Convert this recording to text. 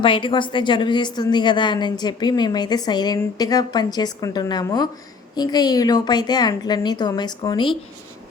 బయటకు వస్తే జలుబు చేస్తుంది కదా అని చెప్పి మేమైతే సైలెంట్గా పని చేసుకుంటున్నాము. ఇంకా ఈ లోపు అయితే అంట్లన్నీ తోమేసుకొని.